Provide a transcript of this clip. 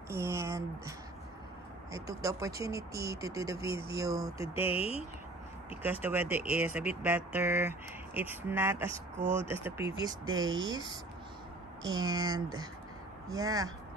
And I took the opportunity to do the video today because the weather is a bit better. It's not as cold as the previous days. And yeah.